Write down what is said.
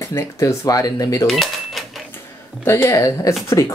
Connectors right in the middle. So yeah, it's pretty